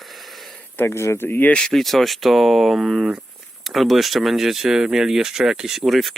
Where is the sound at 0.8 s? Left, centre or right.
Left.